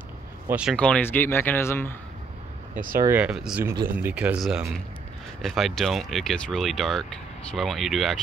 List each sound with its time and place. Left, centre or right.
0.5 s speech: centre
2.7 s speech: right
3.1 s speech: centre